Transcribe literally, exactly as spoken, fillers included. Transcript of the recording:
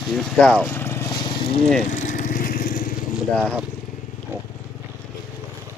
สี่เก้า นี่ ธรรมดาครับ หก